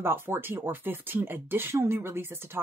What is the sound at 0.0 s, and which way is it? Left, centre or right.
Speech, right.